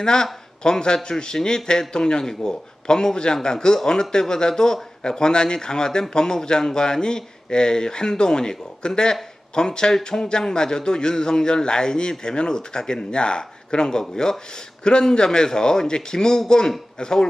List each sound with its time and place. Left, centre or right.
0.0 s a man's voice: centre